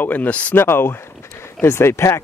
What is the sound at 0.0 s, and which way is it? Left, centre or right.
Speech, left.